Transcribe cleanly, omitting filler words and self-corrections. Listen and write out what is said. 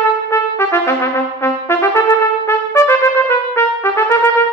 (no speech)